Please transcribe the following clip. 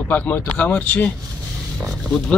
Пак моето хамърче. Отвън.